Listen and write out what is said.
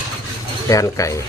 แล่นไก่